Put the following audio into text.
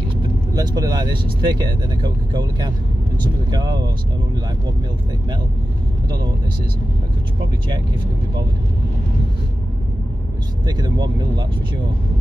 Let's put it like this, it's thicker than a Coca-Cola can, and some of the cars are only like 1 mil thick metal. I don't know what this is. I could probably check if I can be bothered. It's thicker than 1 mil, that's for sure.